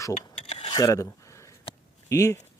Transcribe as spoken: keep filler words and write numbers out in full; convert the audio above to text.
Всередину. І.